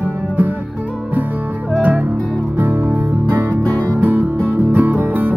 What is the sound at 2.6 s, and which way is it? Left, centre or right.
Music, right.